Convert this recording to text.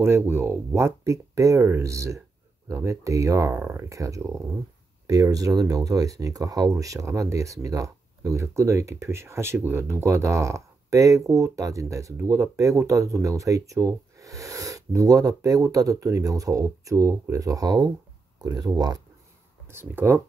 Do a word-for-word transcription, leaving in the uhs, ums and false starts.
꺼내고요. What big bears. 그 다음에 they are 이렇게 하죠. bears라는 명사가 있으니까 how로 시작하면 안 되겠습니다. 여기서 끊어읽기 표시하시고요. 누가 다 빼고 따진다 해서 누가 다 빼고 따져도 명사 있죠. 누가 다 빼고 따졌더니 명사 없죠. 그래서 how, 그래서 what. 됐습니까?